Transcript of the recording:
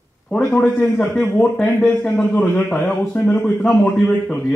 थोड़े थोड़े चेंज करके वो 10 डेज के अंदर जो रिजल्ट आया उसने मेरे को इतना मोटिवेट कर दिया।